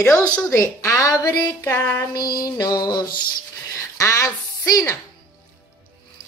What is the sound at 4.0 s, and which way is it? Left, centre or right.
Speech, left.